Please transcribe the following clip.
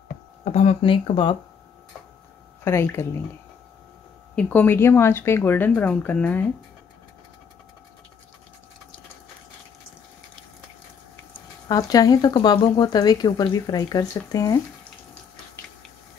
अब हम अपने कबाब फ्राई कर लेंगे। इनको मीडियम आंच पे गोल्डन ब्राउन करना है। आप चाहें तो कबाबों को तवे के ऊपर भी फ्राई कर सकते हैं।